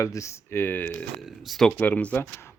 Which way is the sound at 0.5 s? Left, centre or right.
Left.